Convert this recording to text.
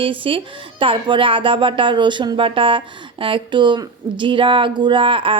দিয়েছি। তারপরে আদা বাটা, রসুন বাটা, একটু জিরা গুঁড়া।